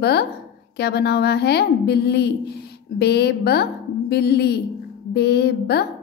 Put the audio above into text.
ब क्या बना हुआ है? बिल्ली। बे ब बिल्ली, बे ब।